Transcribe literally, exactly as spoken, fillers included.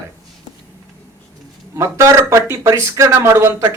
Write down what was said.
ಮತದಾರರ ಪಟ್ಟಿ ಪರಿಷ್ಕರಣೆ ಮಾಡುವಂತ.